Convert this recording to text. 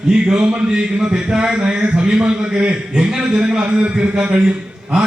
ഈ ഗവൺമെന്റ് ചെയ്യിക്കുന്ന തെറ്റായ നയ സമീപനങ്ങൾക്കെതിരെ എങ്ങനെ ജനങ്ങളെ അണിനിരത്തിയെടുക്കാൻ കഴിയും? ആ